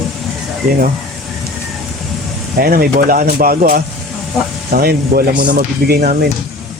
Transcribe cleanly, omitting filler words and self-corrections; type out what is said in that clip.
Yun oh. Ayan na, may bola ka ng bago ah. Sa ngayon, bola muna mabibigay namin.